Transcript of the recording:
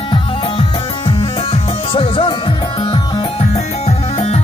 Söyle can.